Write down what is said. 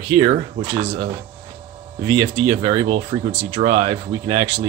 Here, which is a VFD, a variable frequency drive, we can actually